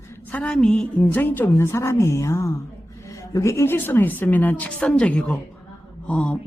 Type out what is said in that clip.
사람이 인정이 좀 있는 사람이에요. 여기 일직선이 있으면 직선적이고.